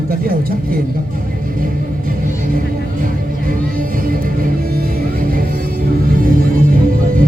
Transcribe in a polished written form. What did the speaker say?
กระเดี่ยวชัดเจนครับ